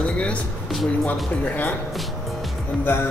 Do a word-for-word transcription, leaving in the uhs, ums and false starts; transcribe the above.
Is, is where you want to put your hand, and then.